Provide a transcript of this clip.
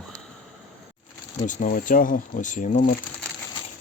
Ось нова тяга, ось її номер.